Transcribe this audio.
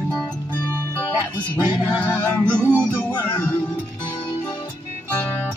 That was when I ruled the world.